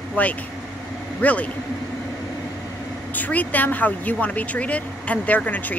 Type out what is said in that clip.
Like, really. Treat them how you want to be treated, and they're going to treat